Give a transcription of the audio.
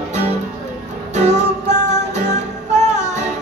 Upang.